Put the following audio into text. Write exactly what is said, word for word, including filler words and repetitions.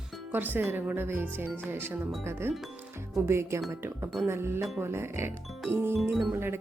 കുറച്ച് നേരം കൂടെ വേവിച്ചതിന് ശേഷം നമുക്കത് ഉപയോഗിക്കാൻ പറ്റും. അപ്പോൾ നല്ല പോലെ ഇനി ഇനി നമ്മൾ.